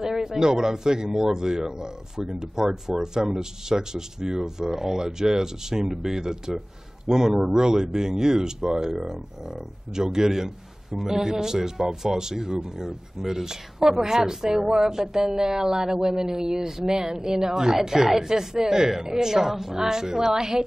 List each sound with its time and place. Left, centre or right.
0.0 s a man's voice: centre
9.9 s a man's voice: centre